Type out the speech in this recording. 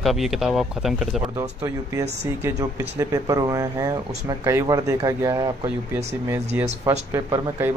कब ये किताब आप ख़त्म कर सकते। और दोस्तों यूपीएससी के जो पिछले पेपर हुए हैं उसमें कई बार देखा गया है आपका UPSC mains GS first paper में कई।